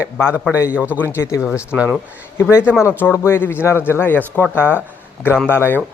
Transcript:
బాధపడే యువత గురించి అయితే వివరిస్తున్నాను. ఇప్పుడైతే మనం చూడబోయేది విజయనగరం జిల్లా ఎస్కోట గ్రంథాలయం.